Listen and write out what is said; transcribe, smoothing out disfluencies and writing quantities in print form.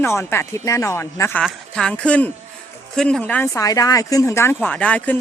นอน8ทิศแน่นอนนะคะ ทางขึ้นทางด้านซ้ายได้ขึ้นทางด้านขวาได้ขึ้น